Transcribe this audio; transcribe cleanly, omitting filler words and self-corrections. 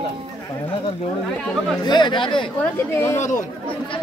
कोणाचे ते?